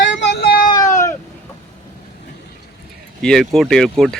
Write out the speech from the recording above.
Yelkot Yelkot.